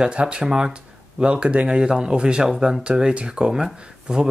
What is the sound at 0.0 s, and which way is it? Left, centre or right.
Speech, right.